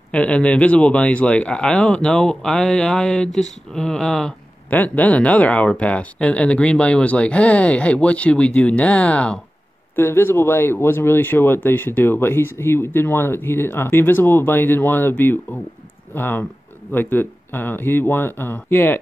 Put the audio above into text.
And the Invisible Bunny's like, I don't know, I just, Then another hour passed, and the Green Bunny was like, hey, what should we do now? The Invisible Bunny wasn't really sure what they should do, but he didn't want to, the Invisible Bunny didn't want to be, like the, he want, yeah.